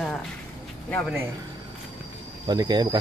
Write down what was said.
Ini apa nih? Oh, ini kayaknya bekas.